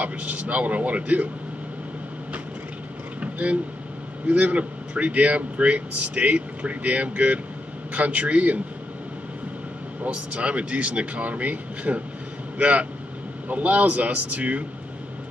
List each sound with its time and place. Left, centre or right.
0.0 s speech: right
3.2 s vehicle: right
4.3 s speech: right
10.0 s speech: right